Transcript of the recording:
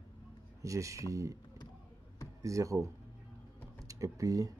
Je suis 0. Et puis